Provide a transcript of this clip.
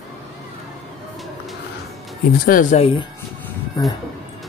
Thì nó rất là dày nhé. Đây.